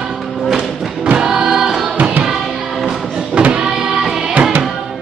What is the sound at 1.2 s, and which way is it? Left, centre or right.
Choir, centre.